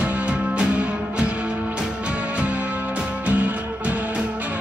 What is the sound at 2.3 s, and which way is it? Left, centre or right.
Music, right.